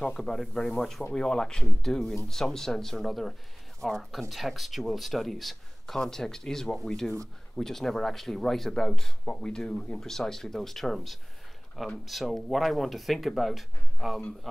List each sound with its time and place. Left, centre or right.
0.2 s speech: centre
7.5 s speech: centre
9.2 s speech: centre